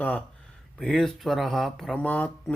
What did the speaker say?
மகேஸ்வரஹ. பரமாத்மே.